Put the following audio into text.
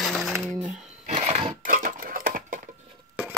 Niin.